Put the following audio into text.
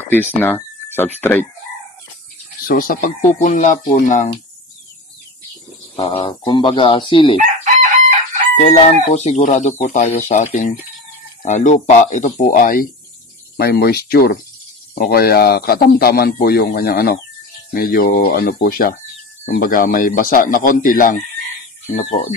Practice na substrate. So sa pagpupunla po ng kumbaga sili, kailangan po sigurado po tayo sa ating lupa, ito po ay may moisture o kaya katamtaman po yung kanyang ano, medyo ano po siya, kumbaga may basa na konti lang, ano po.